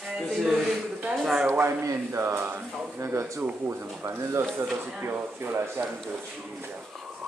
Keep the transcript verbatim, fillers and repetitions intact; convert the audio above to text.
就是在外面的那个住户什么，反正垃圾都是丢丢来下面这个区域这样。